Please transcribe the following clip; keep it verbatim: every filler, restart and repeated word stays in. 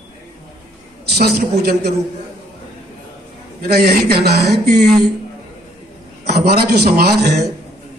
शस्त्र पूजन के रूप में मेरा यही कहना है कि हमारा जो समाज है।